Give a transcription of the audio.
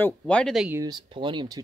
So why do they use polonium-2?